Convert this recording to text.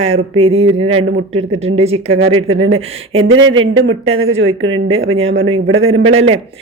പയറുപ്പേരി, പിന്നെ 2 മുട്ട എടുത്തിട്ടുണ്ട്, ചിക്കൻ കറി എടുത്തിട്ടുണ്ട്. എന്തിനാ 2 മുട്ട എന്നൊക്കെ ചോദിക്കുന്നുണ്ട്. അപ്പോൾ ഞാൻ പറഞ്ഞു ഇവിടെ വരുമ്പോഴല്ലേ.